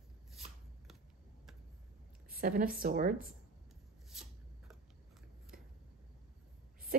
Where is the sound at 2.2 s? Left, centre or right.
Right.